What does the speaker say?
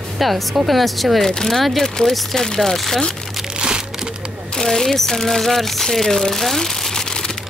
Так, сколько у нас человек? Надя, Костя, Даша, Лариса, Назар, Сережа.